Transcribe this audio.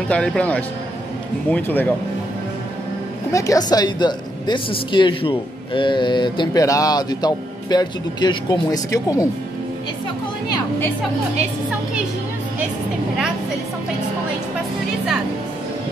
Aí pra nós. Muito legal. Como é que é a saída desses queijos temperado e tal, perto do queijo comum? Esse aqui é o comum. Esse é o colonial. Esses são queijinhos, esses temperados, eles são feitos com leite pasteurizado.